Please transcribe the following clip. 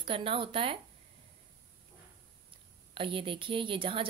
करना होता है। और ये देखिए, ये जहाँ।